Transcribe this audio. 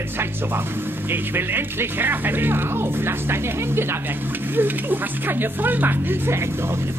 Zeit zu warten. Ich will endlich Rache nehmen. Hör auf, lass deine Hände da weg. Du hast keine Vollmacht. Veränderungen im